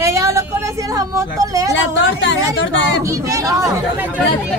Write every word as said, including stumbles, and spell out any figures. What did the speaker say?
Ella lo conocía el jamón Toledo. La torta, la torta de...